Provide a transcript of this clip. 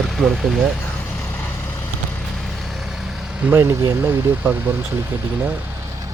வணக்கங்க. நண்பா, இன்றைக்கி என்ன வீடியோ பார்க்க போகிறோன்னு சொல்லி கேட்டிங்கன்னா,